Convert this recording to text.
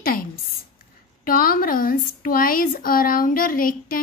Times. Tom runs twice around a rectangle.